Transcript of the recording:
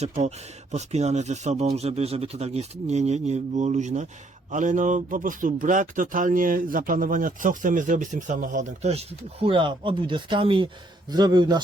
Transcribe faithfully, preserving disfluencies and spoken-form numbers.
Po, pospinane ze sobą, żeby, żeby to tak nie, nie, nie, nie było luźne. Ale no po prostu brak totalnie zaplanowania, co chcemy zrobić z tym samochodem. Ktoś hura obił deskami, zrobił na.